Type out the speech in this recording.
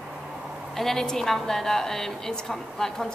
And any team out there that is